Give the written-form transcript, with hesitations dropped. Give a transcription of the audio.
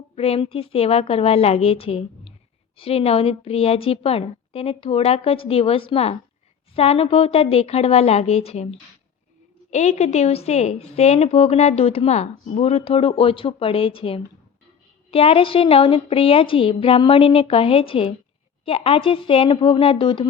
પ્રેમથી સેવા કરવા લાગે છે. શ્રી નવનીત પ્રિયાજી પણ તેને થોડાક જ દિવસમાં સાનુભવતા દેખાડવા લાગે છે. એક દિવસે સેન ભોગના દૂધમાં બૂરું થોડું ઓછું પડે છે, ત્યારે શ્રી નવનીત પ્રિયાજી બ્રાહ્મણીને કહે છે કે આજે સેન ભોગના દૂધમાં.